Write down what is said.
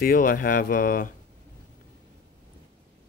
Steel, I have a